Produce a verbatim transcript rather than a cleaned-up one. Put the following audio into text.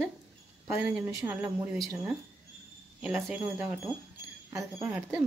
பதினஞ்சு நிமிஷம் நல்லா மூடி வச்சுருங்க. எல்லா சைடும் இதாகட்டும். அதுக்கப்புறம் எடுத்து.